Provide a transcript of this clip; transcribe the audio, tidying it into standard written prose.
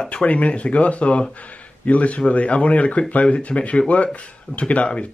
20 minutes ago, so you literally, I've only had a quick play with it to make sure it works and took it out of his